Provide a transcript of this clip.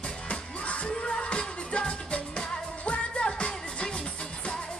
She left in the dark of the night, wound up in a dream so tight.